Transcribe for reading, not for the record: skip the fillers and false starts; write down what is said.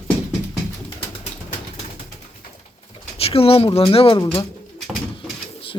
Çıkın lan buradan. Ne var burada?